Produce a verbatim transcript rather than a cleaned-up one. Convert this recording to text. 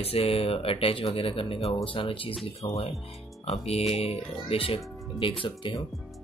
कैसे अटैच वगैरह करने का वो सारा चीज़ लिखा हुआ है, आप ये बेशक देख सकते हो।